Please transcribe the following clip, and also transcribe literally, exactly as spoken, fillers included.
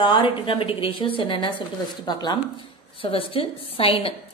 ஆறு trigonometric ratios என்னென்ன சொல்லிட்டு ஃபர்ஸ்ட் பார்க்கலாம். So first sign.